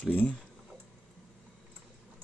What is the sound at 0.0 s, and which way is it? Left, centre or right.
Speech, left.